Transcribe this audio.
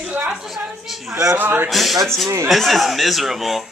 That's Ricky. That's me. This is miserable.